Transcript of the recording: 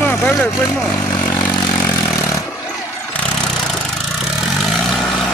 பயப்படாது, போயிடுமா.